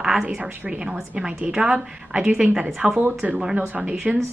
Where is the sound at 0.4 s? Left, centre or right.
Centre.